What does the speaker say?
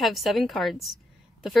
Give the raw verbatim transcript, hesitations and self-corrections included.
Have seven cards. The